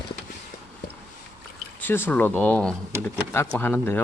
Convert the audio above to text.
칫솔로도 이렇게 닦고 하는데요.